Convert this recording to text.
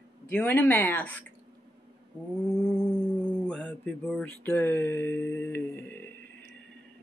Doing a mask. Ooh, happy birthday.